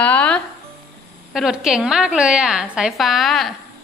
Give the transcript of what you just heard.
กระโดดเก่งมากเลยอ่ะ สายฟ้า